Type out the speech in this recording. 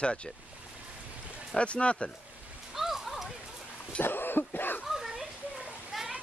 Touch it. That's nothing. Oh, that.